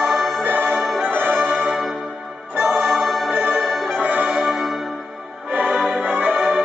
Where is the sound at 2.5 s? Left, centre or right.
Right.